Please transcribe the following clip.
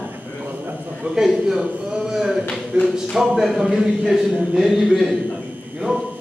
Okay, stop their communication in any way. You know.